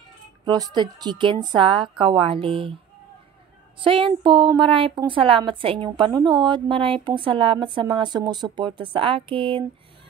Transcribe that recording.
Roasted chicken sa kawali. So, yan po. Marami pong salamat sa inyong panunood. Marami pong salamat sa mga sumusuporta sa akin.